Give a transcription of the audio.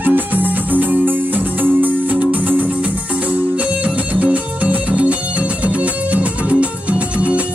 (no speech)